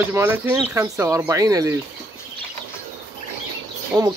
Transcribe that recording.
مالتهن 45,000.